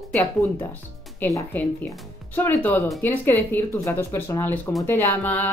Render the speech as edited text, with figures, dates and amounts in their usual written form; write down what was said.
Te apuntas en la agencia. Sobre todo, tienes que decir tus datos personales, cómo te llamas,